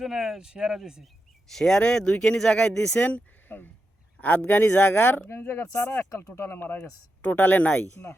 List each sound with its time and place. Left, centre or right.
0.0 s speech: centre
1.5 s speech: centre; by 6.0 s left
6.0 s speech: left